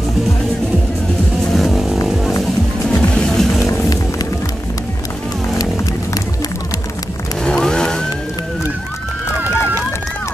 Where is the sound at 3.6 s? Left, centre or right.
Left.